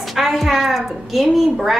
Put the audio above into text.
I have Gimme Brow.